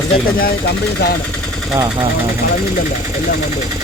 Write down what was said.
ഇതൊക്കെ ഞാൻ കമ്പനി സാധനം കളഞ്ഞില്ലല്ലോ, എല്ലാം കൊണ്ട്.